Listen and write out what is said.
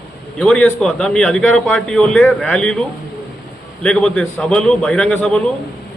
ఎవరు చేసుకోవద్దా? మీ అధికార పార్టీ వాళ్ళే ర్యాలీలు లేకపోతే సభలు, బహిరంగ సభలు,